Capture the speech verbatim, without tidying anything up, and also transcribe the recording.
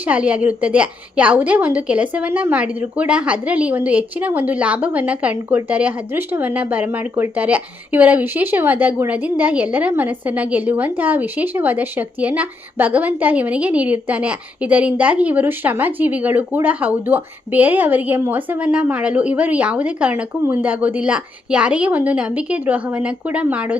ಶಾಲಿಯಾಗಿರುತ್ತದೆ. ಯಾವುದೇ ಒಂದು ಕೆಲಸವನ್ನು ಮಾಡಿದರೂ ಕೂಡ ಅದರಲ್ಲಿ ಒಂದು ಹೆಚ್ಚಿನ ಒಂದು ಲಾಭವನ್ನು ಕಂಡುಕೊಳ್ತಾರೆ, ಅದೃಷ್ಟವನ್ನು ಬರಮಾಡ್ಕೊಳ್ತಾರೆ. ಇವರ ವಿಶೇಷವಾದ ಗುಣದಿಂದ ಎಲ್ಲರ ಮನಸ್ಸನ್ನು ಗೆಲ್ಲುವಂತಹ ವಿಶೇಷವಾದ ಶಕ್ತಿಯನ್ನು ಭಗವಂತ ಇವನಿಗೆ ನೀಡಿರ್ತಾನೆ. ಇದರಿಂದಾಗಿ ಇವರು ಶ್ರಮಜೀವಿಗಳು ಕೂಡ ಹೌದು. ಬೇರೆಯವರಿಗೆ ಮೋಸವನ್ನು ಮಾಡಲು ಇವರು ಯಾವುದೇ ಕಾರಣಕ್ಕೂ ಮುಂದಾಗೋದಿಲ್ಲ. ಯಾರಿಗೆ ಒಂದು ನಂಬಿಕೆ ದ್ರೋಹವನ್ನು ಕೂಡ ಮಾಡೋದಿಲ್ಲ.